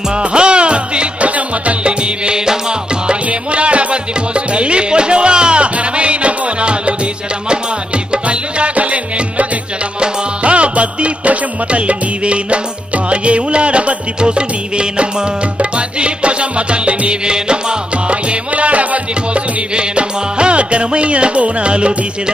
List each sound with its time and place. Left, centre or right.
0.1 s music: right
3.1 s music: right
8.1 s music: right
19.7 s music: right